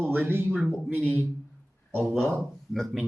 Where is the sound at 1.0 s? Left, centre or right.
Left.